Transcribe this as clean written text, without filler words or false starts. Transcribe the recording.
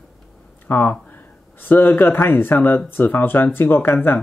啊，12个碳以上的脂肪酸经过肝脏。